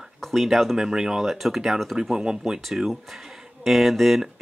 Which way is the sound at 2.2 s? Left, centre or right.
Right.